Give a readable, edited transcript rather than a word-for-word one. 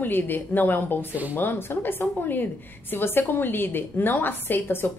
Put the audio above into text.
Líder não é um bom ser humano, você não vai ser um bom líder. Se você como líder não aceita seu